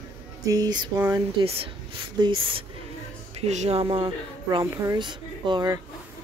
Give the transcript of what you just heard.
These one, this fleece pajama rompers are